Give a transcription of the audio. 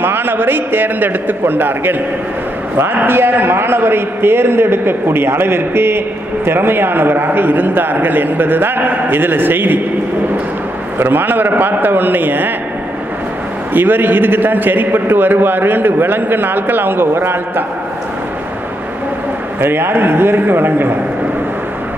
மாணவரை தேர்ந்தெடுத்து கொண்டார்கள். வாத்தியார் மாணவரை தேர்ந்தெடுக்கக்கூடிய அளவிற்கு திறமையானவராக இருந்தார்கள் என்பதுதான் இதில் செய்தி. ஒரு மாணவரை பார்த்த உடனே இவர் இதுக்கு தான் சரிப்பட்டு வருவாருன்னு விளங்கு நாட்கள் அவங்க ஒரு ஆள் தான், வேறு யாரும் இதுவரைக்கும் விளங்கலை.